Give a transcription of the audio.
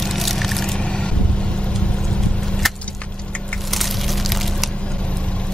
(no speech)